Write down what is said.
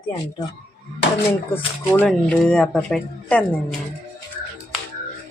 കേട്ടോ. അപ്പം എനിക്ക് സ്കൂളുണ്ട്. അപ്പം പെട്ടെന്ന് തന്നെ.